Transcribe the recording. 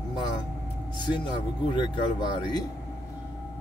Ma syna w górze Kalwarii.